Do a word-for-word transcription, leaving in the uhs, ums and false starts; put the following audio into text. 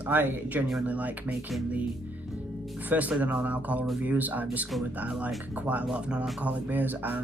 I genuinely like making the, firstly, the non-alcohol reviews. I've discovered that I like quite a lot of non-alcoholic beers, and